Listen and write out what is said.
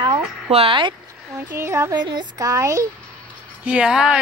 What? When she's up in the sky? Yeah.